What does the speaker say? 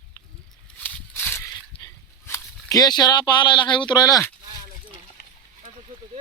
केशर आपा आलायला काय उतरायला.